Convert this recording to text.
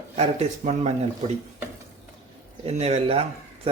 1/2 teaspoon മഞ്ഞൾപ്പൊടി എന്നിവയെല്ലാം.